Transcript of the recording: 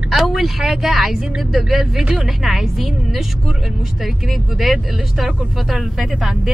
أول حاجة عايزين نبدا بيها الفيديو ان إحنا عايزين نشكر المشتركين الجداد اللي اشتركوا الفترة اللي فاتت عندنا.